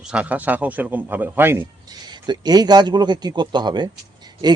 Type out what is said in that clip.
শাখাও সেরকমভাবে হয়নি। তো এই গাছগুলোকে কি করতে হবে, এই